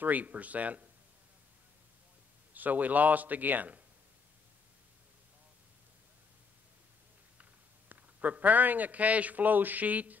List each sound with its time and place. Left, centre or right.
0.0 s a man's voice: right
2.5 s a man's voice: right
7.9 s a man's voice: right